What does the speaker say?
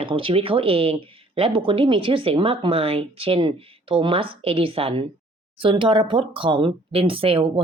ของชีวิตเขาเอง และบุคคลที่มีชื่อเสียงมากมาย เช่น โทมัส เอดิสัน สุนทรพจน์ของเดนเซล วอ